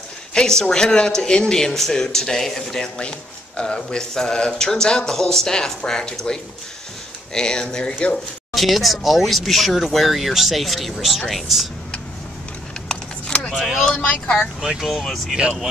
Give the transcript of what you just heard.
Hey, so we're headed out to Indian food today, evidently, with, turns out, the whole staff practically. And there you go. Kids, always be sure to wear your safety restraints. It's true, it's a rule in my car. My goal was eat out one.